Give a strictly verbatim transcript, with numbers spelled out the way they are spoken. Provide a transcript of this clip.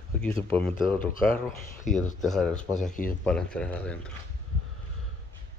Aquí se puede meter otro carro y dejar el espacio aquí para entrar adentro.